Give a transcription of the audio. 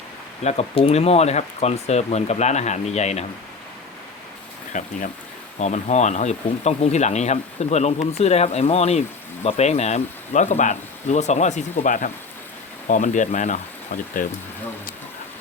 แล้วก็ปรุงในหม้อเลยครับก่อนเสิร์ฟเหมือนกับร้านอาหารใหญ่ๆนะครับ ครับนี่ครับหม้อมันฮ้อนเขาจะปรุงต้องปรุงที่หลังนี่ครับเพื่อนๆลงทุนซื้อได้ครับไอ้หม้อนี่บ่แพงนะ100กว่าบาทหรือว่า240กว่าบาทครับ พอมันเดือดมาเนาะเราจะเติม